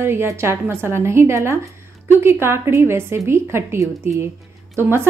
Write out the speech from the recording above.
या चाट मसाला नहीं डाला, क्योंकि काकड़ी वैसे भी खट्टी होती है। तो मसाला।